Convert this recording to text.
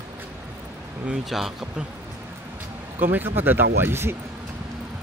Ini cakep loh. Kok mereka pada tahu aja sih?